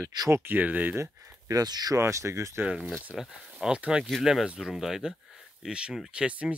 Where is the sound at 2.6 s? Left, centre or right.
Right.